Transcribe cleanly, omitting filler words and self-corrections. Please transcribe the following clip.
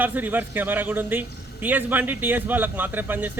Reverse camera కూడా ఉంది. TS బండి, టీఎస్ వాళ్ళకి మాత్రమే పనిచేస్తే.